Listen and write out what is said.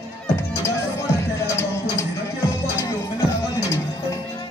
That's the one I tell about pussy. Don't care what you do, me not gonna do.